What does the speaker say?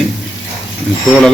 தோலெல்லாம்.